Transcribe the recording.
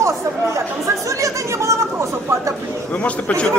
Вопросов летом. За все лето не было вопросов по отоплению. Ви можете почути.